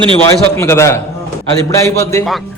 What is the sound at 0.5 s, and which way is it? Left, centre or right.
Speech, centre.